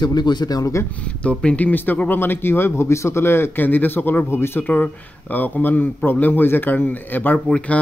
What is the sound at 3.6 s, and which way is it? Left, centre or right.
Speech, left.